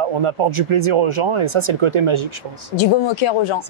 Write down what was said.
On apporte du plaisir aux gens et ça, c'est le côté magique, je pense. Du baume au cœur aux gens.